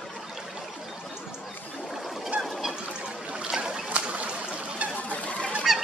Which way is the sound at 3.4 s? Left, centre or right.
Centre.